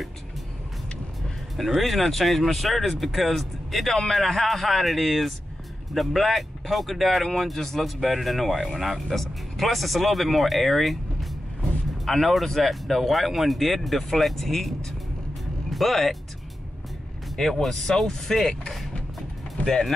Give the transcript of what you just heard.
And the reason I changed my shirt is because it don't matter how hot it is, the black polka dotted one just looks better than the white one. Plus, it's a little bit more airy. I noticed that the white one did deflect heat, but it was so thick that